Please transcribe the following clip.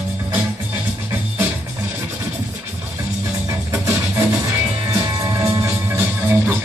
(no speech)